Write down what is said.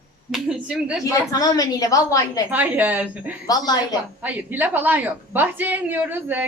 Şimdi Hile, tamamen hile. Vallahi hile. Hayır. Vallahi hile. Hayır, hile falan yok. Bahçeye iniyoruz ve